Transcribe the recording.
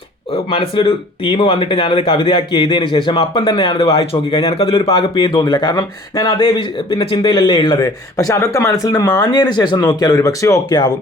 മനസ്സിലൊരു തീം വന്നിട്ട് ഞാനത് കവിതയാക്കി എഴുതിയതിന് ശേഷം അപ്പം തന്നെ ഞാനത് വായിച്ചു നോക്കിക്കഴിഞ്ഞാൽ എനിക്കതിലൊരു പാകപ്പിയും തോന്നില്ല. കാരണം ഞാൻ അതേ പിന്നെ ചിന്തയിലല്ലേ ഉള്ളത്. പക്ഷെ അതൊക്കെ മനസ്സിൽ നിന്ന് മാഞ്ഞതിന് ശേഷം നോക്കിയാൽ ഒരു പക്ഷേ ഓക്കെ ആവും.